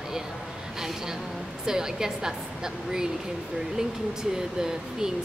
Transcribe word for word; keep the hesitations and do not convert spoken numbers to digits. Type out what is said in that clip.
Yeah, and um, so I guess that's that really came through, linking to the themes.